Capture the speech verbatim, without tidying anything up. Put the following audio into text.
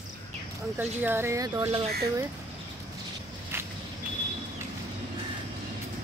Uncle जी आ रहे हैं दौड़ लगाते हुए।